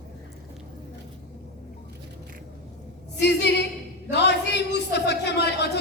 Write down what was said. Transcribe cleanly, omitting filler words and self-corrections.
Sizleri Gazi Mustafa Kemal Atatürk.